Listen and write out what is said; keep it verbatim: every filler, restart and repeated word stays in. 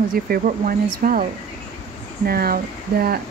Was your favorite one as well. Now, the